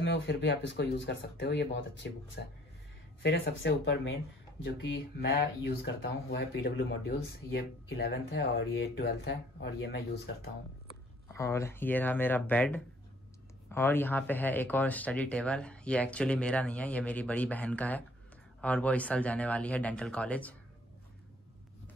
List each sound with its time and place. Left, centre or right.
0.0 s speech: left
5.8 s speech: left
11.3 s speech: centre